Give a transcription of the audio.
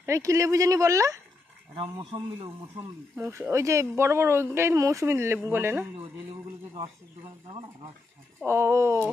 এটা কি লেবু জানি বললা? এটা মৌসুম্বি লেবু, মৌসুম্বি। ওই যে বড় বড় ওইটাই মৌসুমি লেবু বলে না? যে লেবুগুলোকে রসের দোকানে যাবো না, রস। ও।